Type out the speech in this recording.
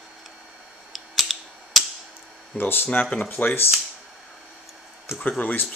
And they'll snap into place. The quick release